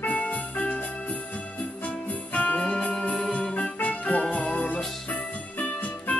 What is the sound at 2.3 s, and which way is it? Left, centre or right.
Music, left.